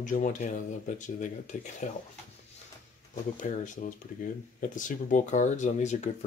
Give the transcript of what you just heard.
Joe Montana, I bet you they got taken out. Bubba Paris, that was pretty good. Got the Super Bowl cards, and these are good for